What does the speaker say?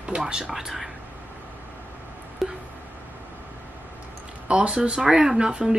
Gua sha time. Also, sorry I have not filmed a